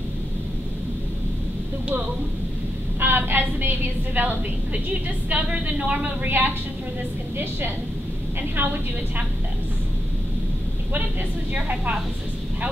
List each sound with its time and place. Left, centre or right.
3.0 s a woman's voice: right
11.5 s a woman's voice: right